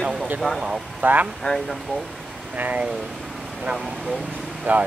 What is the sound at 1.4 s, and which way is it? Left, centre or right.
Speech, centre.